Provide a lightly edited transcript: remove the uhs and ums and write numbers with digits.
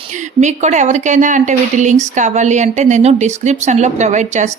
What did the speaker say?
మీకు కూడా ఎవరికైనా అంటే వీటి లింక్స్ కావాలి అంటే నేను డిస్క్రిప్షన్లో ప్రొవైడ్ చేస్తాను.